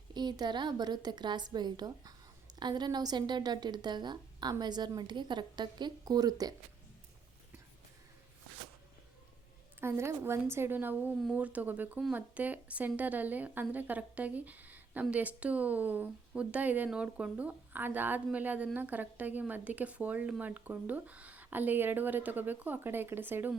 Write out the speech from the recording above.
ಈ ಥರ ಬರುತ್ತೆ ಕ್ರಾಸ್ ಬೆಲ್ಟು. ಅಂದರೆ ನಾವು ಸೆಂಟರ್ ಡಾಟ್ ಹಿಡ್ದಾಗ ಆ ಮೆಜರ್ಮೆಂಟ್ಗೆ ಕರೆಕ್ಟಾಗಿ ಕೂರುತ್ತೆ. ಅಂದರೆ ಒಂದು ಸೈಡು ನಾವು 3 ತೊಗೋಬೇಕು, ಮತ್ತು ಸೆಂಟರಲ್ಲಿ ಅಂದರೆ ಕರೆಕ್ಟಾಗಿ ನಮ್ಮದು ಎಷ್ಟು ಉದ್ದ ಇದೆ ನೋಡಿಕೊಂಡು ಅದಾದಮೇಲೆ ಅದನ್ನು ಕರೆಕ್ಟಾಗಿ ಮಧ್ಯಕ್ಕೆ ಫೋಲ್ಡ್ ಮಾಡಿಕೊಂಡು ಅಲ್ಲಿ 2.5 ತೊಗೋಬೇಕು, ಆ ಕಡೆ ಈ ಕಡೆ ಸೈಡು.